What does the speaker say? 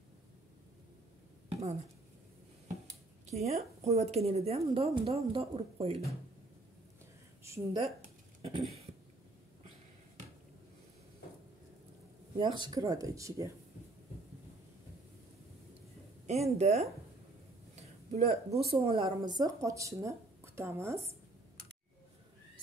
Mana. Keyin qo'yayotganingizda ham bundoq, bundoq, bundoq urib qo'yinglar. Shunda yaxshi kiradi ichiga. Endi bu so'g'onlarimizni qotishini kutamiz.